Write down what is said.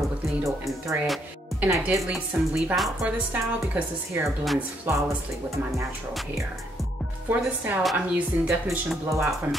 With needle and thread. And I did leave some leave out for the style because this hair blends flawlessly with my natural hair. For the style, I'm using Definition Blowout from